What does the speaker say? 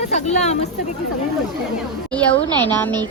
सगळा मस्तपैकी सगळं. येऊ नाही ना आम्ही.